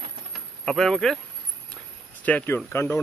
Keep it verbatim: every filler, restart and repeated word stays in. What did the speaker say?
അപ്പോൾ നമുക്ക് stay tune കണ്ടോ.